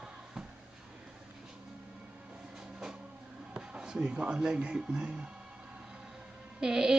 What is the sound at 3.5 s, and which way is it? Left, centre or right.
Speech, centre.